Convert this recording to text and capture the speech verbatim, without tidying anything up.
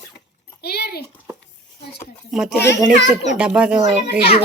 ಮತ್ತು ಇದು ಗಣಿತ ಡಬ್ಬದ.